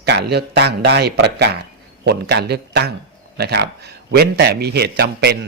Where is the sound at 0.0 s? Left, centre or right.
Right.